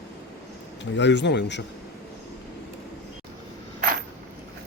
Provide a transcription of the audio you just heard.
Yay uzun ama yumuşak.